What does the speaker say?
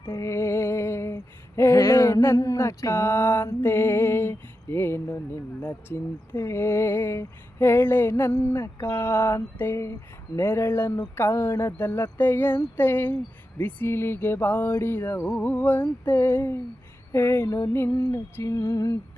ಹೇಳೆ ನನ್ನ ಕಾಂತೆ, ಏನು ನಿನ್ನ ಚಿಂತೆ, ಹೇಳೆ ನನ್ನ ಕಾಂತೆ. ನೆರಳನ್ನು ಕಾಣದ ಲತೆಯಂತೆ, ಬಿಸಿಲಿಗೆ ಬಾಡಿದ ಹೂವಂತೆ, ಏನು ನಿನ್ನ ಚಿಂತೆ.